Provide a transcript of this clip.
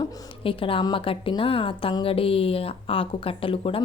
ఇక్కడ అమ్మ కట్టిన తంగడి ఆకు కట్టలు కూడా.